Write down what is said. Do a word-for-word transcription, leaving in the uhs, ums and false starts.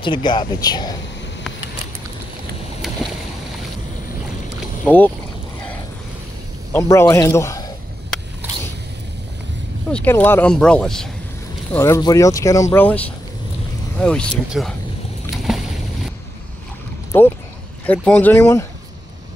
To the garbage. Oh, umbrella handle. I always get a lot of umbrellas. Oh, everybody else got umbrellas? I always seem to. Oh, headphones, anyone?